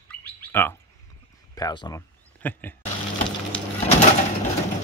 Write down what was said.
Oh, power's not on.